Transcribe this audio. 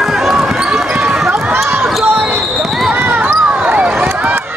Don't foul, Jordan. Don't foul.